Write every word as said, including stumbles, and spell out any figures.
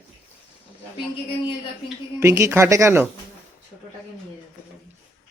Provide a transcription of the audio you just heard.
পিঙ্কিকে নিয়ে যা, পিঙ্কিকে। পিঙ্কি খাটে কেন? ছোটটাকে নিয়ে যেতে পারি।